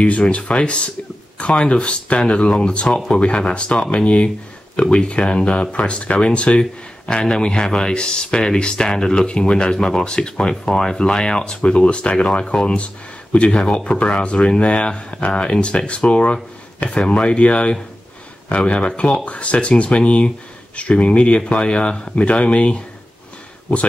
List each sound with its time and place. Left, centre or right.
0.0 s speech: left